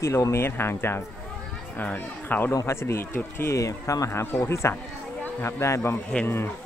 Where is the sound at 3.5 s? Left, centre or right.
Left.